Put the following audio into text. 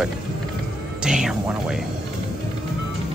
Damn, one away.